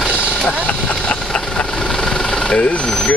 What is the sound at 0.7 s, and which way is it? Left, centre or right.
Vehicle, left.